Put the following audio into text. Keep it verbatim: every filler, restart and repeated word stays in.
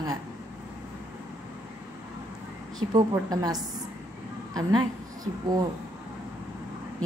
Hippopotamus அப்படின்னா hippo.